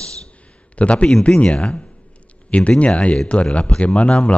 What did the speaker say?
Tetapi intinya yaitu adalah bagaimana